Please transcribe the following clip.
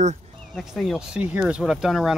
Next thing you'll see here is what I've done around.